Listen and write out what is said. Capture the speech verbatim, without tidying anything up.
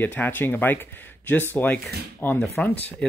Attaching a bike just like on the front.